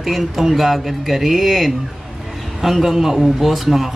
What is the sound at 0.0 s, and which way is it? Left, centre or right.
Speech, centre.